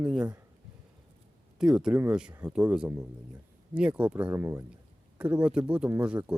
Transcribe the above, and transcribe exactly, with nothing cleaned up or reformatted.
Ти отримуєш готове замовлення. Ніякого програмування. Керувати ботом може кожен.